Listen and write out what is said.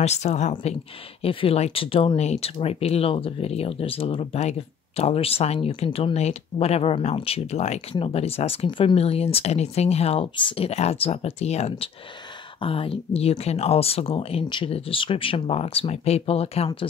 Are still helping. If you like to donate, right below the video, there's a little bag of dollar sign. You can donate whatever amount you'd like. Nobody's asking for millions. Anything helps. It adds up at the end. You can also go into the description box. My PayPal account is